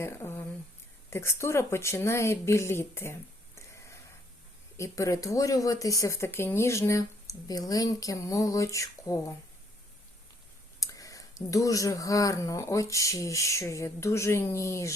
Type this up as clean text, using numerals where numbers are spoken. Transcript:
Текстура починає біліти і перетворюватися в таке ніжне біленьке молочко. Дуже гарно очищує, дуже ніжно.